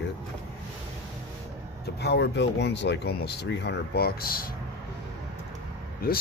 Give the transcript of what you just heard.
The Powerbuilt one's like almost 300 bucks. This